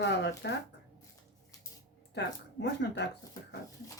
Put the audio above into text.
Так. Так, можна так запихати.